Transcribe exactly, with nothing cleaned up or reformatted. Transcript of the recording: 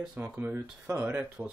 Som har kommit ut före.